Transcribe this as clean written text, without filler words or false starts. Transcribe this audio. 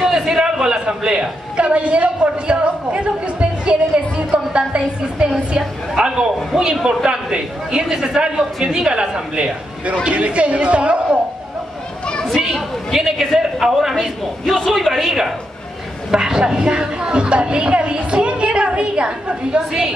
Decir algo a la asamblea. Caballero, por Dios, ¿qué es lo que usted quiere decir con tanta insistencia? Algo muy importante y es necesario que diga la asamblea. Pero tiene que ser Está loco. Sí, tiene que ser ahora mismo. Yo soy Barriga. Barriga, Barriga dice. ¿Qué barriga? Sí.